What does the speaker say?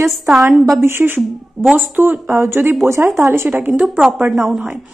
স্থান বা বিশেষ বস্তু যদি বোঝায় তাহলে সেটা কিন্তু প্রপার নাউন হয়।